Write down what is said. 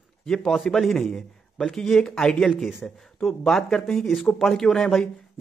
ये पॉसिबल ही नहीं है, बल्कि ये एक आइडियल केस है। तो बात करते हैं कि इसको पढ़ क्यों रहे हैं भाई।